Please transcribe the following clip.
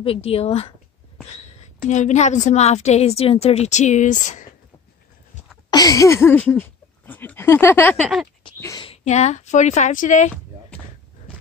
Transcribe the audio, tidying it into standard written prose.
Big deal. You know, we've been having some off days doing 32s. Yeah, 45 today? Yeah.